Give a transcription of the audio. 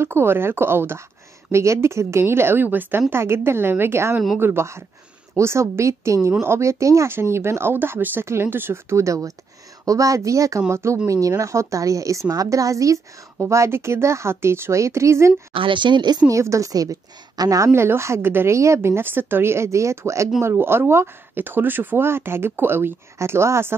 لكم واوريها لكم أوضح. بجد كانت جميلة قوي وبستمتع جدا لما باجي اعمل موج البحر. وصبيت تاني لون أبيض تاني عشان يبان أوضح بالشكل اللي انتوا شفتوه دوت. وبعديها كان مطلوب مني ان أنا أحط عليها اسم عبد العزيز، وبعد كده حطيت شوية resin علشان الاسم يفضل ثابت. أنا عامله لوحة جداريه بنفس الطريقة ديت وأجمل واروع، ادخلوا شوفوها هتعجبكم قوي، هتلاقوها على.